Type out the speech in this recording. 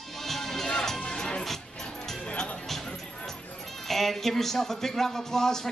And give yourself a big round of applause for